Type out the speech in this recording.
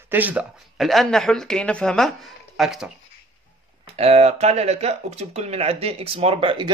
تجد A. الآن نحل كي نفهمه أكثر. قال لك اكتب كل من العددين x مربع y.